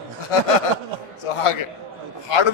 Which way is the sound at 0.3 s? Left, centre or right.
Left.